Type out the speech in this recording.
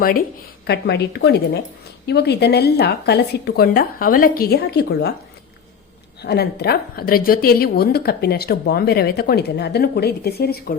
ಮಾಡಿ ಕಟ್ ಮಾಡಿ ಇಟ್ಟುಕೊಂಡಿದ್ದೇನೆ. ಇವಾಗ ಇದನ್ನೆಲ್ಲ ಕಲಸಿಟ್ಟುಕೊಂಡ ಅವಲಕ್ಕಿಗೆ ಹಾಕಿಕೊಳ್ಳುವ. ಅನಂತರ ಅದರ ಜೊತೆಯಲ್ಲಿ 1 ಕಪ್ಪಿನಷ್ಟು ಬಾಂಬೆ ರವೆ ತಗೊಂಡಿದ್ದೇನೆ, ಅದನ್ನು ಕೂಡ ಇದಕ್ಕೆ ಸೇರಿಸಿಕೊಳ್ಳುವ.